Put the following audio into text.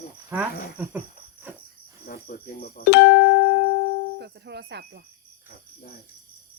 ฮะ นานเปิดเพลงมาฟัง เปิดโทรศัพท์เหรอ ครับได้